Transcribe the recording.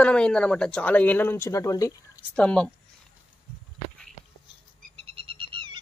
అయిందనమాట. చాలా ఏళ్ళ నుంచి ఉన్నటువంటి స్తంభం.